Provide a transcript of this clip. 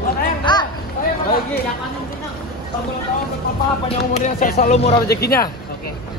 Baik, Gi. Selamat ulang tahun buat Papa, panjang umurnya, sehat selalu, murah rezekinya. Oke.